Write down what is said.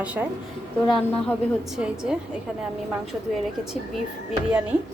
বাসায়। তো রান্না হবে হচ্ছে এই যে এখানে আমি মাংস ধুয়ে রেখেছি, বিফ বিরিয়ানি।